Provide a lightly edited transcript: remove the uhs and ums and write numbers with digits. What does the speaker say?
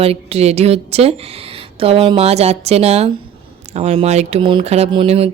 একটু রেডি হচ্ছে। তো আমার মা যাচ্ছে না, আমার মার একটু মন খারাপ মনে হচ্ছে।